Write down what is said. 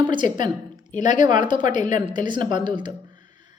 చెప్పాను, ఇలాగే వాళ్ళతో పాటు వెళ్ళాను తెలిసిన బంధువులతో.